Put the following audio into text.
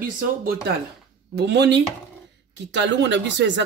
Biso botala, bomoni kikalungu na biso eza.